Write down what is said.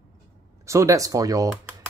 So that's for your